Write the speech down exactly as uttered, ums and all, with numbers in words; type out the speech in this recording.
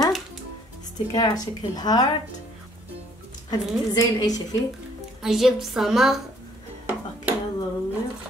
Sticker على شكل heart، هذا تزين اي شيء فيه. جبت صمغ. Okay، ضروري.